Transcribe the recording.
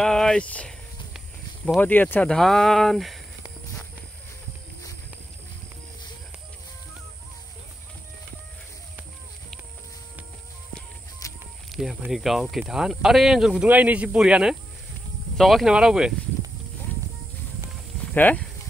Guys बहुत ही अच्छा धान। ये हमारे गांव के धान। अरे एन्जर गुदुं आइनै जि बरियानो जावाखै नामा रावबो? हे?